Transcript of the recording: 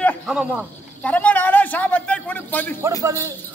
ஆமாமா. பரமனால சாபத்தை கொடுப்பது. கொடுப்பது.